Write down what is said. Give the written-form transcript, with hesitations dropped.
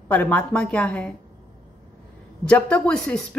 परमात्मा क्या है। जब तक वो इस।